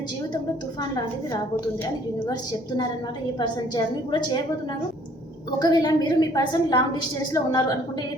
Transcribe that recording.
జీవితంలో తుఫాన్ లాంటిది రాబోతుంది అని యూనివర్స్ చెప్తున్నారనమాట. ఈ పర్సన్ జర్నీ కూడా చేయబోతున్నారు. ఒకవేళ మీరు మీ పర్సన్ లాంగ్ డిస్టెన్స్లో ఉన్నారు అనుకుంటే ఈ